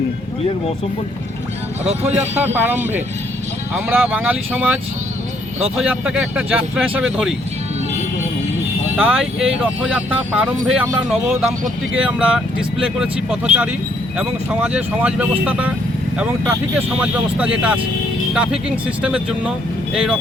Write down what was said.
বিয়ের মৌসুম বল। রথযাত্রার প্রারম্ভে আমরা বাঙালি সমাজ রথযাত্রাকে একটা যাত্রা হিসাবে ধরি। তাই এই রথযাত্রা প্রারম্ভে আমরা নবদম্পতিকে আমরা ডিসপ্লে করেছি পথচারী এবং সমাজের সমাজ ব্যবস্থাটা এবং ট্রাফিকের সমাজ ব্যবস্থা যেটা আছে, ট্রাফিকিং সিস্টেমের জন্য এই।